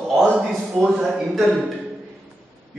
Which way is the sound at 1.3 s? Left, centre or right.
Centre.